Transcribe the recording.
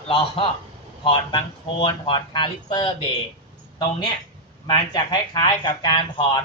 ล้อถอดบังโคลนถอดคาลิปเปอร์เบรกตรงเนี้ยมันจะคล้ายๆกับการถอด